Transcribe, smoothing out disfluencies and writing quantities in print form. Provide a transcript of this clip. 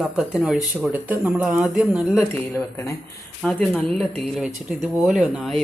അപ്പത്തിന് ഒഴിച്ചു കൊടുത്ത് നമ്മൾ ആദ്യം നല്ല തീയിൽ വെക്കണേ. ആദ്യം നല്ല തീയിൽ വെച്ചിട്ട് ഇതുപോലെ ഒന്നായി.